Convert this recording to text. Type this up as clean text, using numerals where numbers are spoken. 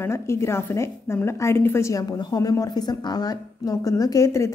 ഈ ഗ്രാഫിനെ നമ്മൾ ഐഡൻറ്റിഫൈ ചെയ്യാൻ പോകുന്നത്. ഹോമിയോമോർഫിസം ആകാൻ നോക്കുന്നത് K33.